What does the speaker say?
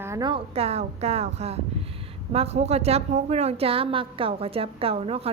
เนาะ99ค่ะ มักหกก็จับหกพี่น้องจ้ามักเก่าก็จับเก่าเนาะค่ะ